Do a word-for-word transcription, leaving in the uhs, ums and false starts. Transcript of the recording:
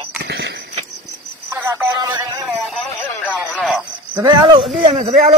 စပယ်အလုံးအပြည့်ရမယ်စပယ်အလုံး။